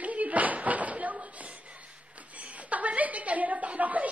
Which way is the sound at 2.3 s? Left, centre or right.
Right.